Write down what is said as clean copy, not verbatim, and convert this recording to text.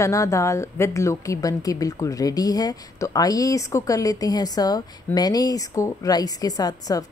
चना दाल विद लौकी बन के बिल्कुल रेडी है। तो आइए इसको कर लेते हैं सर्व। मैंने इसको राइस के साथ सर्व।